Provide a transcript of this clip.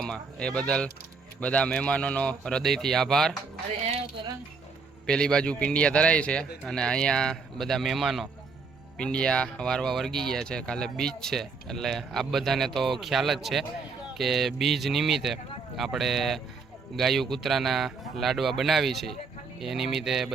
એ બદલ બધા મહેમાનોનો હૃદયથી આભાર. પેલી બાજુ પિંડિયા તરાય છે અને અહીંયા બધા મહેમાનો પિંડિયા વારવા વર્ગી ગયા છે. કાલે બીજ છે એટલે આપ બધાને તો ખ્યાલ જ છે કે બીજ નિમિત્તે આપણે ગાયું કૂતરાના લાડવા બનાવી છે. એ નિમિત્તે.